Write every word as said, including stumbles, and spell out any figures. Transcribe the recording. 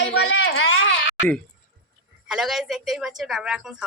বলে হ্যাঁ। Hello guys, দেখতেই পাচ্ছেন আমরা এখন।